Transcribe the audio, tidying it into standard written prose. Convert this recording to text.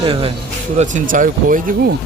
સુરતસિંહ ચાવી ખોવાઈ ગયું.